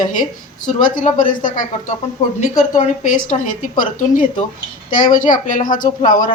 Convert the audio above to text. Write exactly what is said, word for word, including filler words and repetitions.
आहे. सुरुवातीला बरेचदा काय करतो आपण, फोडणी करतो आणि पेस्ट आहे ती परतून घेतो. त्याऐवजी आपल्याला हा जो फ्लावर.